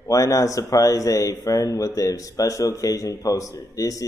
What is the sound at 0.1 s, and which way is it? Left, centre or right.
Speech, left.